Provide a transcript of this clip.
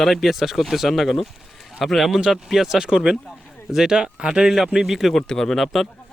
যারাই পেঁয়াজ চাষ করতে চান না কেন, আপনার এমন জাত পেঁয়াজ চাষ করবেন যেটা হাটে নিলে আপনি বিক্রি করতে পারবেন। আপনার।